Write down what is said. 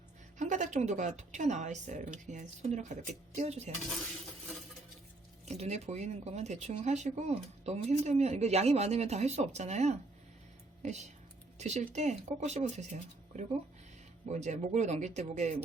한 가닥 정도가 톡 튀어나와 있어요. 그냥 손으로 가볍게 띄워주세요. 눈에 보이는 것만 대충 하시고 너무 힘들면, 이거 양이 많으면 다 할 수 없잖아요. 드실 때 꼭꼭 씹어 드세요. 그리고 뭐 이제 목으로 넘길 때 목에.